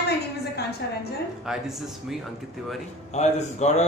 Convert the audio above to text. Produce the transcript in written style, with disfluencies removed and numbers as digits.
My name is Akansha Ranjan. Hi, this is me, Ankit Tiwari. Hi, this is Gaurav.